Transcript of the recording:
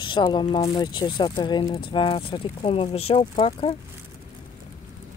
Salamandertje zat er in het water, die konden we zo pakken.